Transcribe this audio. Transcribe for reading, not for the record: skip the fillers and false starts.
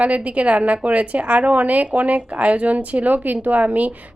সকালের দিকে রান্না করেছে। আরও অনেক অনেক আয়োজন ছিল, কিন্তু আমি